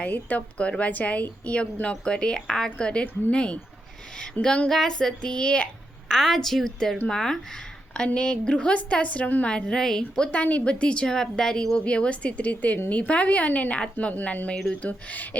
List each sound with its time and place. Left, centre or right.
0.0 s a woman's voice: left
6.1 s a woman's voice: centre
10.0 s a woman's voice: left